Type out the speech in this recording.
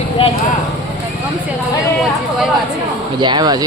ગમશે તો લેવું, હજી તો આવ્યા છે. હજી આવ્યા છે.